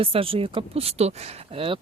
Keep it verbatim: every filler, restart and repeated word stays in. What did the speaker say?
Висаджую капусту. Е,